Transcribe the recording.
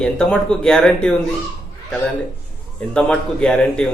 ఎంత మటుకు గ్యారంటీ ఉంది కదండి, ఎంత మటుకు గ్యారంటీ.